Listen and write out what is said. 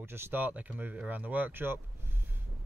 Will just start, they can move it around the workshop.